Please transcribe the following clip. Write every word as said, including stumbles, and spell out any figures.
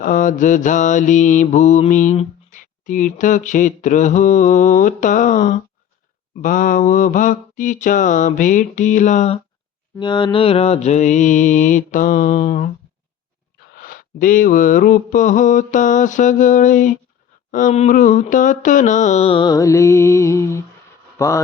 आज झाली भूमी तीर्थक्षेत्र होता, भावभक्तीच्या भेटीला ज्ञानराज येता. देवरूप होता सगळे अमृतात नाले.